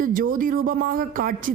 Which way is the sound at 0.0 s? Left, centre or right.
Right.